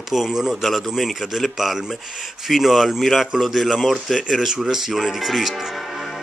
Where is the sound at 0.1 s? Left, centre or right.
Centre.